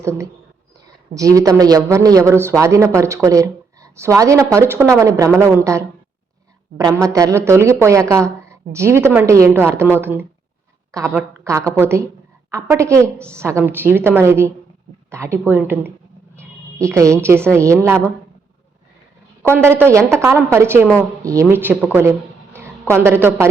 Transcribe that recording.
జీవితంలో ఎవరిని ఎవరు స్వాధీనపరుచుకోలేరు. స్వాధీనపరుచుకున్నామని భ్రమలో ఉంటారు. బ్రహ్మ తెరలు తొలగిపోయాక జీవితం అంటే ఏంటో అర్థమవుతుంది. కాకపోతే అప్పటికే సగం జీవితం అనేది దాటిపోయి ఉంటుంది. ఇక ఏం చేసినా ఏం లాభం? కొందరితో ఎంతకాలం పరిచయమో ఏమీ చెప్పుకోలేం. కొందరితో.